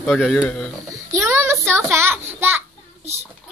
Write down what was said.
Okay, you're. Your mom is so fat that.